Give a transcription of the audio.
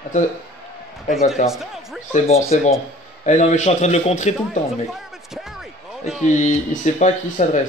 Attends. Oh le bâtard. C'est bon, c'est bon. Eh non, mais je suis en train de le contrer tout le temps, le mec. Et qu'il sait pas à qui il s'adresse.